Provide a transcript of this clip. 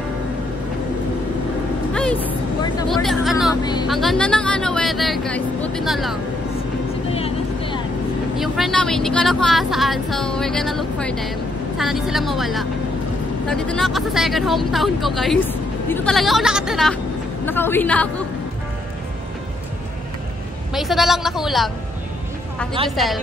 Nice! Buti, ano, ang ganda ng ano weather, guys. Buti na lang. Yung friend namin, hindi ko alam kung saan. So, we're gonna look for them. Sana di sila mawala. So, dito na ako sa second hometown ko, guys. Dito talaga ako nakatira. Nakauwi na ako. May isa na lang na kulang. Ate Giselle.